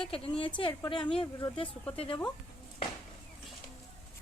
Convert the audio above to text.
কেটে নিয়েছি, এরপরে আমি রোদে শুকোতে দেব।